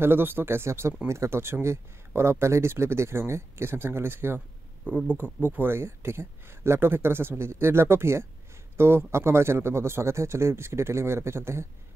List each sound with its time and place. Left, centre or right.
0.0 s speech: right